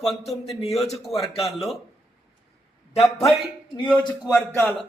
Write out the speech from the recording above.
19 నియోజకవర్గాల్లో 70 నియోజకవర్గాల.